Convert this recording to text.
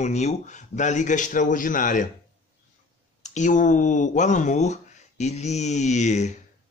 O'Neil da Liga Extraordinária. E o Alan Moore, ele.